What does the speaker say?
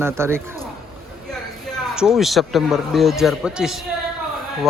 તારીખ 24 સપ્ટેમ્બર 2025.